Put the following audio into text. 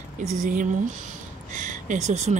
Izizimu. Susu.